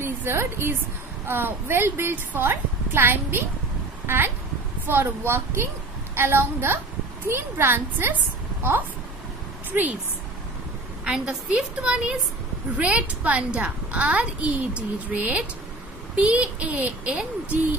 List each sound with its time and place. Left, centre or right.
0.0 s a woman's voice: right
4.0 s a sound: right
4.8 s a woman's voice: right
9.7 s a woman's voice: right
11.1 s a woman's voice: centre